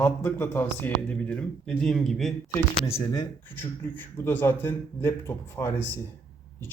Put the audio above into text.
Rahatlıkla tavsiye edebilirim. Dediğim gibi tek mesele küçüklük. Bu da zaten laptop faresi.